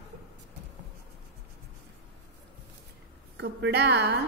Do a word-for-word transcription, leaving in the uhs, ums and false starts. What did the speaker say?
કપડાં.